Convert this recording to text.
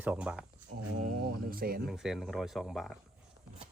2 บาท อ๋อ100,000 100,102 บาท